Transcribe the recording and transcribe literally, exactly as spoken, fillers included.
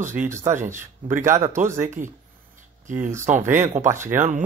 Vídeos, tá, gente? Obrigado a todos aí que, que estão vendo, compartilhando.